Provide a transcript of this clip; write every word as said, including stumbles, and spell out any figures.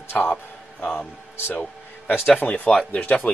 Top. Um, so that's definitely a fly. There's definitely